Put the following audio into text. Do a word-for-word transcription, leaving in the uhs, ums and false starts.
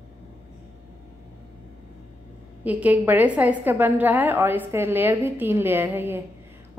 ये केक बड़े साइज़ का बन रहा है और इसका लेयर भी तीन लेयर है ये।